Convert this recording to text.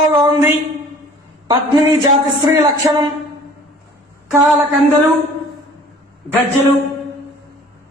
ఉంది. పద్మిని జాతి స్త్రీ లక్షణం, కాల కందెలు, గజ్జెలు.